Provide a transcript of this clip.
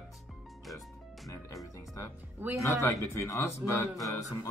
Just made everything stop. Not like between us, but some.